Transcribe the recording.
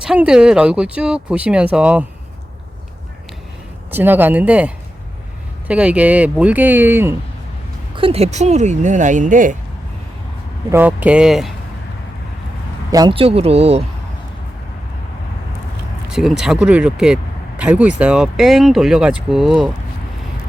창들 얼굴 쭉 보시면서 지나가는데, 제가 이게 몰개인 큰 대품으로 있는 아이인데 이렇게 양쪽으로 지금 자구를 이렇게 달고 있어요. 뺑 돌려가지고.